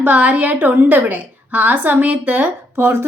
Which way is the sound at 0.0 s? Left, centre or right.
Right.